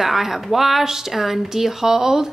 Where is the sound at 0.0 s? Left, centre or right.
Centre.